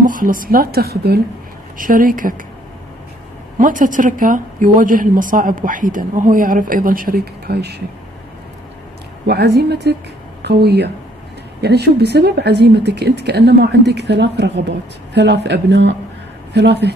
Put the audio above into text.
مخلص، لا تخذل شريكك، ما تتركه يواجه المصاعب وحيدا، وهو يعرف أيضا شريكك هاي الشيء. وعزيمتك قوية، يعني شوف بسبب عزيمتك أنت كأنما عندك ثلاث رغبات، ثلاث أبناء، ثلاث.